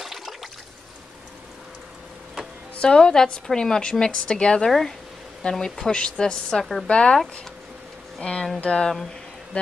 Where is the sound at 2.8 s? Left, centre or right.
Centre.